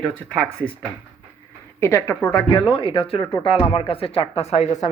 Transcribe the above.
এটা হচ্ছে থাক সিস্টেম। এটা একটা প্রোডাক্ট গেল। এটা হচ্ছিল টোটাল আমার কাছে চারটা সাইজ আছে। আমি।